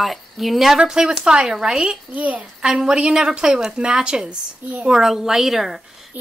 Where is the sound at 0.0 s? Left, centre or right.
Centre.